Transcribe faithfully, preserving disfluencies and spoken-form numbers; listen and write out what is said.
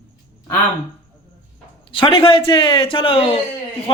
আম। সঠিক হয়েছে, চলো।